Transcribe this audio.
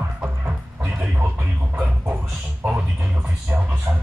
DJ Rodrigo Campos, o DJ oficial do.